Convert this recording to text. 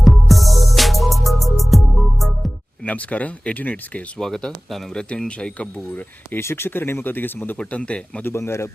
ನಮಸ್ಕಾರ, ಎಜುನೇಟ್ಸ್ಗೆ ಸ್ವಾಗತ. ನಾನು ಮೃತ್ಯುಂಜಯ್ ಕಬ್ಬೂರ್. ಈ ಶಿಕ್ಷಕರ ನೇಮಕಾತಿಗೆ ಸಂಬಂಧಪಟ್ಟಂತೆ ಮಧು ಬಂಗಾರಪ್ಪ.